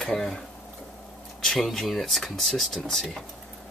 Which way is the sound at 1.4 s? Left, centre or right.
Centre.